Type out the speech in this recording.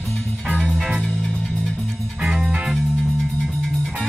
(no speech)